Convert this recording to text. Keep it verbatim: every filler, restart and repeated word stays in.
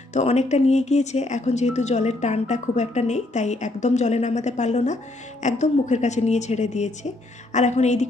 তো অনেকটা নিয়ে গিয়েছে, এখন যেহেতু জলের টানটা খুব একটা নেই তাই একদম জলে নামাতে পারলো না, একদম মুখের কাছে নিয়ে ছেড়ে দিয়েছে। আর এখন এই দিক।